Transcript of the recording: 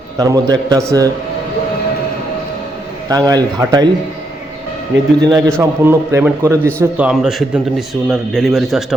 তার মধ্যে একটা আছে টাঙ্গাইল ঘাটাইল। উনি 2 দিন আগে সম্পূর্ণ পেমেন্ট করে দিছে। তো আমরা সিদ্ধান্ত নিচ্ছি ওনার ডেলিভারি চার্জটা।